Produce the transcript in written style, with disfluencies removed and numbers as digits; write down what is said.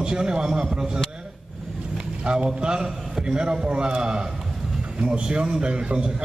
Mociones vamos a proceder a votar primero por la moción del concejal.